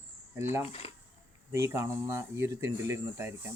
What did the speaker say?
എല്ലാം ഈ കാണുന്ന ഈ ഒരു തിണ്ടിലിരുന്നിട്ടായിരിക്കാം.